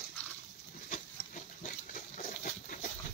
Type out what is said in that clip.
(no speech)